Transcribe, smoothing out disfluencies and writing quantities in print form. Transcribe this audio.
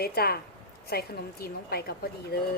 จ้า ใส่ขนมจีนลงไปก็พอดีเลย